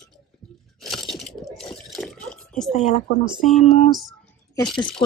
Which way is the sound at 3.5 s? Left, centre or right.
Centre.